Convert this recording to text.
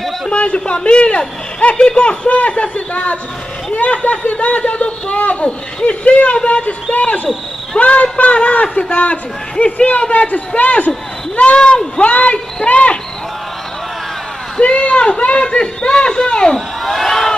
Mães de família é que constrói essa cidade. E essa cidade é do povo. E se houver despejo, vai parar a cidade. E se houver despejo, não vai ter. Se houver despejo!